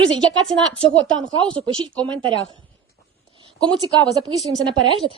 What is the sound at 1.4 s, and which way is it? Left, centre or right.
Speech, centre.